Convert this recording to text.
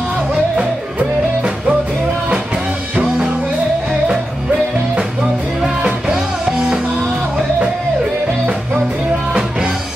My way, ready, 'cause here I come. You're my way, ready, 'cause here I come. My way, ready, 'cause here I come.